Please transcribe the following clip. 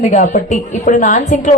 కాబట్టి ఇప్పుడు non sync లో.